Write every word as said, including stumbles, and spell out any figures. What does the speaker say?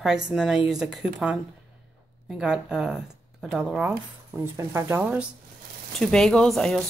Price, and then I used a coupon and got uh, a dollar off when you spend five dollars. Two bagels. I also